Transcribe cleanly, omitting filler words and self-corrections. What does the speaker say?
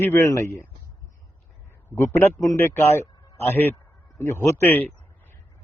ही वेळ नाहीये. गोपीनाथ मुंडे काय आहेत, म्हणजे होते.